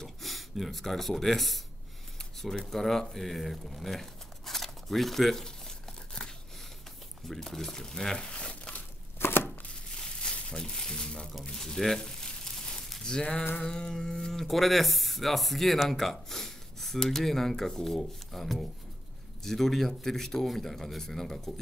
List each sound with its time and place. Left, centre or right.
0.0 s speech: centre
2.1 s a sound: centre
7.2 s speech: centre
8.3 s crumpling: centre
9.2 s chopping: left
9.9 s crumpling: centre
11.4 s a sound: centre
13.0 s speech: centre